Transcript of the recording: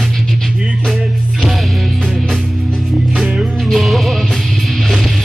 いけ草なぜ危険を。